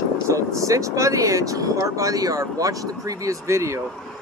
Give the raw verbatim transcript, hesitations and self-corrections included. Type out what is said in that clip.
So cinch by the inch, hard by the yard. Watch the previous video.